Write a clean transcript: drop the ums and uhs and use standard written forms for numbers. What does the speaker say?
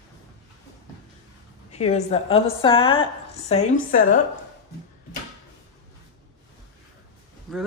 Here's the other side, same setup. Really.